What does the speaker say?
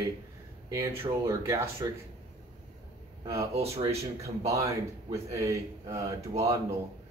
Antral or gastric ulceration combined with a duodenal.